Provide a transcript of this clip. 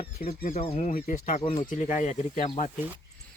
ખેડૂત મિત્રો, હું હિતેશ ઠાકોર, નોચિલિકા એગ્રી કેમ્પમાંથી.